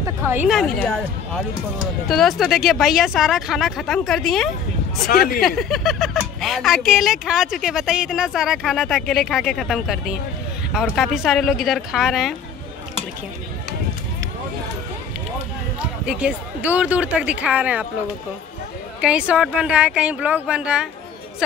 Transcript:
तो खा ही ना मिला। तो दोस्तों देखिए भैया सारा खाना ख़त्म कर दिए, अकेले खा चुके। बताइए इतना सारा खाना था, अकेले खा के ख़त्म कर दिए। और काफ़ी सारे लोग इधर खा रहे हैं। देखिए देखिए दूर दूर तक दिखा रहे हैं आप लोगों को। कहीं शॉर्ट बन रहा है, कहीं ब्लॉग बन रहा है।